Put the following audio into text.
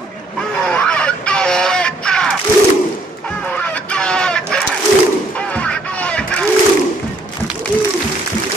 1, 2, 3! 1, 2, 3! 1, 2, 3!